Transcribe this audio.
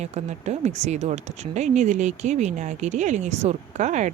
ഒക്കെ എന്നിട്ട് മിക്സ് ചെയ്ത് കൊടുത്തിട്ടുണ്ട്. ഇനി ഇതിലേക്ക് വിനാഗിരി അല്ലെങ്കിൽ സുർക്ക ആഡ്